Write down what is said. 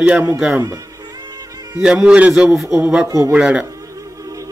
Amugamba, yamuweereza obubaka obulala.